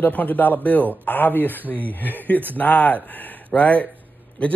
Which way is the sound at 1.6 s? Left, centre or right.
Right.